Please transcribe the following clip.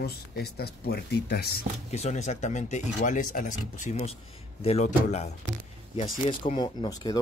Estas puertitas que son exactamente iguales a las que pusimos del otro lado. Y así es como nos quedó.